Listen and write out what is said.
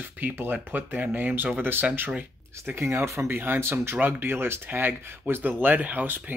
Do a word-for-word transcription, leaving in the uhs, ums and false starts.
People had put their names over the century. Sticking out from behind some drug dealer's tag was the lead house paint.